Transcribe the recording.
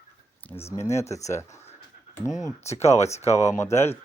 Змінити це. Ну, цікава, цікава модель.